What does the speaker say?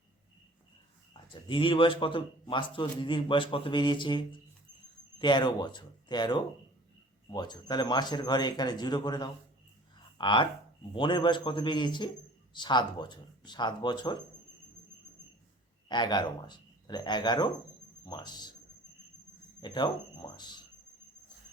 আচ্ছা, দিদির বয়স কত? মাসতো দিদির বয়স কত বেরিয়েছে? 13 বছর, 13 বছর। তাহলে মাসের ঘরে এখানে 0 করে দাও। আর বোনের বয়স কত বেরিয়েছে? 7 বছর, 7 বছর 11 মাস। তাহলে 11 মাস, এটাও মাস।